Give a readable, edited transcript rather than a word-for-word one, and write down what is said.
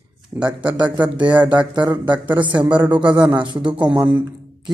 Doctor doctor দেয়, ডাক্তারের চেম্বারে ঢোকা যায় না, শুধু কমান্ড। কি।